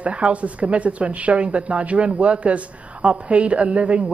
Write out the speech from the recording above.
The House is committed to ensuring that Nigerian workers are paid a living.